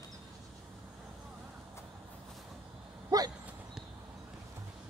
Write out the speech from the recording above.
Wait.